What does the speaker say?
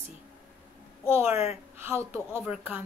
Or how to overcome.